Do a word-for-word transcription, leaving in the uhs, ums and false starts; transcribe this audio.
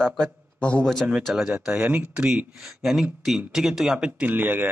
आपका बहुवचन में चला जाता है, यानी थ्री यानी तीन, ठीक है। तो यहाँ पे तीन लिया गया है।